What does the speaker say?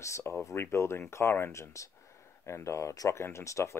Of rebuilding car engines and truck engine stuff.